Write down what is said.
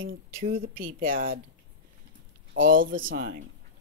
To the pee pad all the time.